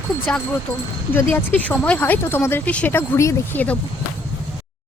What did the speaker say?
খুব জাগ্রত। যদি আজকে সময় হয় তো তোমাদেরকে সেটা ঘুরিয়ে দেখিয়ে দেবো।